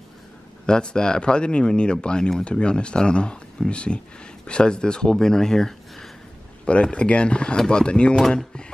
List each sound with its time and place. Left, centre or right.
0.7 s speech: left
5.1 s speech: centre
6.6 s speech: left
7.5 s speech: left